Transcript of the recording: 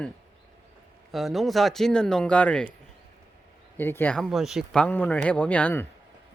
농사 짓는 농가를 이렇게 한 번씩 방문을 해보면.